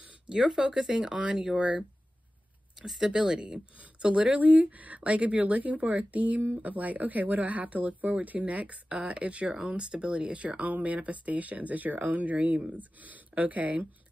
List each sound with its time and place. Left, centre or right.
0.3 s speech: centre
3.0 s speech: centre; by 6.4 s right
6.4 s speech: right